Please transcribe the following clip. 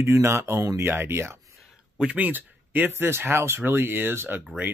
Do not own the idea. Which means if this house really is a great